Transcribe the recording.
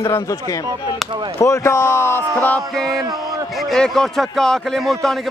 Run हो चुके हैं। फुल टॉस, खराब गेंद, एक और छक्का कलीम मुल्तानी के।